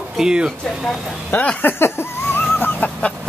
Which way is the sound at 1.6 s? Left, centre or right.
Left.